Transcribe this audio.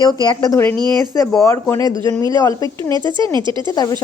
ওকে একটা ধরে নিয়ে এসে বর কনে দুজন মিলে অল্প একটু নেচেছে, নেচে টেচে তারপর।